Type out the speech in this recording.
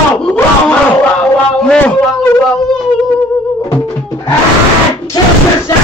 Whoa, whoa, whoa, whoa, whoa, whoa, whoa. Kill yourself!